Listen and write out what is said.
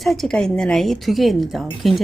사지가 있는 아이 두 개입니다. 굉장히.